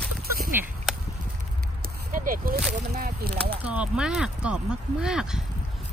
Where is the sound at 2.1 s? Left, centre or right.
Right.